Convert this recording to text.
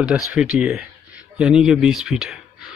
10 feet ये है, यानी कि 20 फीट है।